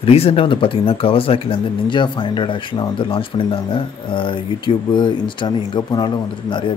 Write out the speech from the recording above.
ரீசெண்டாக வந்து பார்த்திங்கன்னா கவாசாக்கிலேருந்து நிஞ்சா 500 ஆக்சுவலாக வந்து லான்ச் பண்ணியிருந்தாங்க. யூடியூப்பு, இன்ஸ்டான்னு எங்கே போனாலும் வந்துட்டு நிறைய.